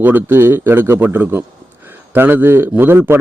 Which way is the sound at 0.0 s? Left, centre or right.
Right.